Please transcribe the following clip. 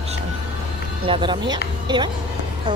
Now that I'm here. Anyway.